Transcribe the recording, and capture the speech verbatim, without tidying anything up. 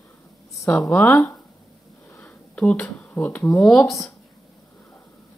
Сова. Тут вот мопс.